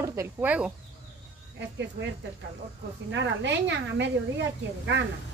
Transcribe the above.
Del fuego. Es que es fuerte el calor. Cocinar a leña a mediodía quiere gana.